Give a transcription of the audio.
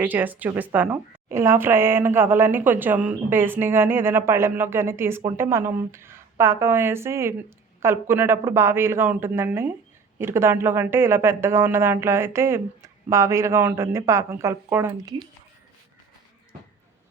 చేసి చూపిస్తాను. ఇలా ఫ్రై అయిన గవ్వలన్నీ కొంచెం బేస్ని కానీ ఏదైనా పళ్ళెంలోకి కానీ తీసుకుంటే మనం పాకం వేసి కలుపుకునేటప్పుడు బాగా వీలుగా ఉంటుందండి. ఇరుకు దాంట్లో కంటే ఇలా పెద్దగా ఉన్న దాంట్లో అయితే బాగా వీలుగా ఉంటుంది పాకం కలుపుకోవడానికి.